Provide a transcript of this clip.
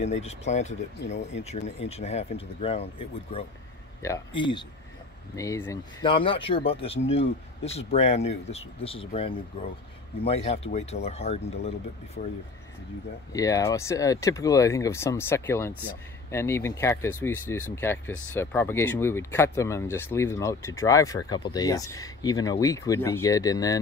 And they just planted it, you know, inch or an inch and a half into the ground, it would grow. Yeah. Easy. Amazing. Now, I'm not sure about this new, this is brand new. This is a brand new growth. You might have to wait till they're hardened a little bit before you do that. Yeah, well, typical, I think, of some succulents and even cactus. We used to do some cactus propagation. We would cut them and just leave them out to dry for a couple days. Yes. Even a week would be good. And then